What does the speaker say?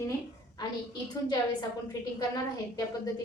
आणि इथून ज्यावेळेस आपण फिटिंग करणार आहे त्या पद्धतीने.